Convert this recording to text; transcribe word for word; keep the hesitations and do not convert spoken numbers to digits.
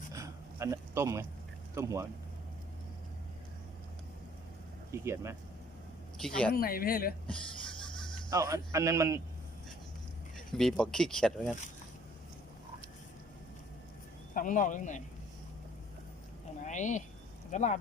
อันนั้นต้มไงต้มหัวขี้เกียจไหม ขี้เกียจ ข้างในไม่ใช่เหรอ เอ้าอันอันนั้นมัน บีบอกขี้เกียจเหมือนกัน ทำข้างนอกหรือข้างในข้างในตลาด